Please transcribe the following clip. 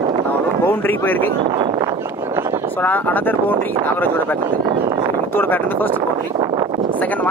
Boundary போயிருக்கு. So நான் another boundary நாகராஜோட பேட்லேருந்து, முத்தோட பேட்லேருந்து first boundary. Second one.